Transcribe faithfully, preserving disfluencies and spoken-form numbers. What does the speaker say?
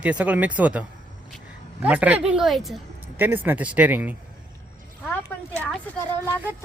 ते सगळं मिक्स होतं. कसं काय भिंगवायचं? त्यांनीच ना ते स्टेअरिंगनी. हा, पण ते असं करावं लागत.